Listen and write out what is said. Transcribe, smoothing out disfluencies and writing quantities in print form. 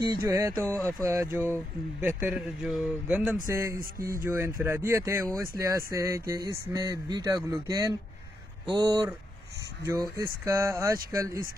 जो है तो जो बेहतर जो गंदम से इसकी जो इनफरादियत है वो इस लिहाज से है कि इसमें बीटा ग्लूकेन और जो इसका आजकल इस।